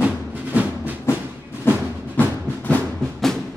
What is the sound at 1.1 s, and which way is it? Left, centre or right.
Music, left.